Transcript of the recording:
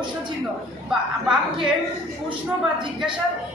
প্রশ্নচিহ্ন বা বাক্যের প্রশ্ন বা জিজ্ঞাসা।